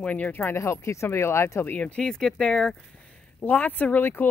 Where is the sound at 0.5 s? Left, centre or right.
Left.